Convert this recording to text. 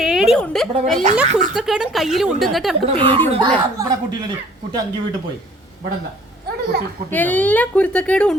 പേടിയുണ്ട്, എല്ലാ കുരുത്തക്കേടും കയ്യിലും ഉണ്ട്. എന്നിട്ട് നമുക്ക് പേടിയുണ്ട് അല്ലേ? ഇവിടെ കുട്ടിയില്ലടി, കുട്ടി അങ്കി വീട്ടിൽ പോയി. ഇവിടെ അല്ല കുട്ടി. എല്ലാ കുരുത്തക്കേടും.